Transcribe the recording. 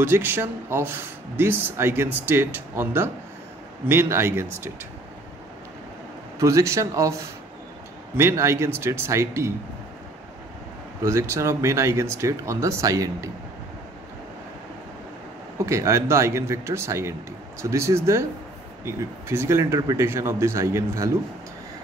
Projection of this eigenstate on the main eigenstate. Projection of main eigenstate psi t, projection of main eigenstate on the psi nt. Okay, and the eigenvector psi nt. So this is the physical interpretation of this eigenvalue.